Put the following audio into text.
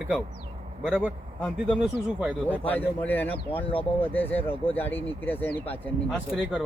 છંટકાવ, બરાબર. આનાથી તમને શું શું ફાયદો થાય? બહુ ફાયદો મળ્યો. એના પોન લોબો વધે છે, રગો જાડી નીકળે છે એની પાછળની નસો. આ સ્પ્રે કરવા.